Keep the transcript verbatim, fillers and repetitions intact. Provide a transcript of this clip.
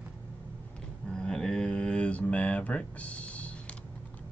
That is Mavericks.